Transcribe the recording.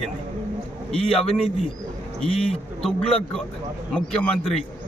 ఈ అవినీతి, ఈ తుగ్లక్ ముఖ్యమంత్రి.